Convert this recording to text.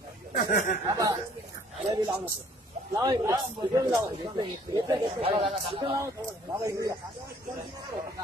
लावा इकडे. इकडे लावा. इकडे लावा.